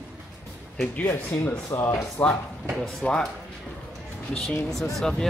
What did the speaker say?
Have you guys seen this slot machines and stuff yet?